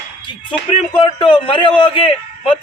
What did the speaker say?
Supreme court ಮೊರೆ ಹೋಗಿ ಮತ್ತು.